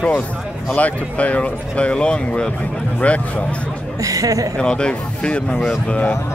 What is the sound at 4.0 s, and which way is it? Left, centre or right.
Speech, right.